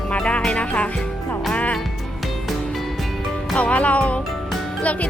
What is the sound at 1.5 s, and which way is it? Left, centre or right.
Music, left.